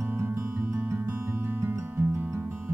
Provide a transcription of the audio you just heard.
(no speech)